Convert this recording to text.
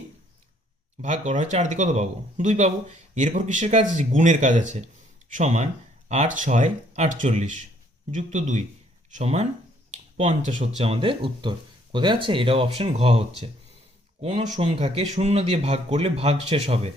ভাগ করা হয় 4 দিয়ে কত পাবো? 2 পাবো। এরপর কিসের কাজ আছে? গুণের কাজ আছে। সমান 8 6 48 যুক্ত 2 সমান 50 হচ্ছে আমাদের উত্তর। কোথায় আছে? এটাও অপশন ঘ হচ্ছে। কোনো সংখ্যাকে 0 দিয়ে ভাগ করলে ভাগশেষ হবে।